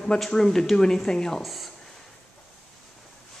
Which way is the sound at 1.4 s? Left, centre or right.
Centre.